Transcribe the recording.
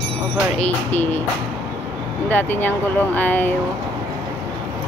Over 80. Yung dati niyang gulong ay